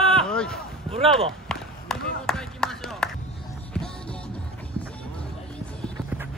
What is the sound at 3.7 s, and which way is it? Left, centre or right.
Music, centre.